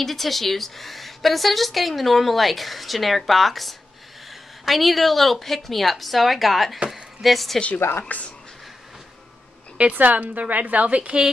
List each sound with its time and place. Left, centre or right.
0.0 s a woman's voice: centre
6.9 s a sound: centre
8.1 s speech: left
9.9 s a woman's voice: right